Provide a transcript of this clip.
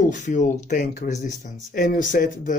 fuel tank resistance, and you set the